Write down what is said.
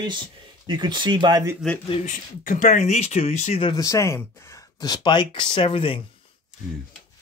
You could see by the comparing these two, you see they're the same. The spikes, everything.